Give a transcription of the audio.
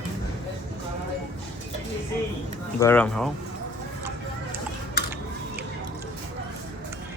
ગરમ હો.